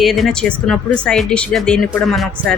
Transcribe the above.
ఏదైనా చేసుకున్నప్పుడు సైడ్ డిష్గా దీన్ని కూడా మనం ఒకసారి.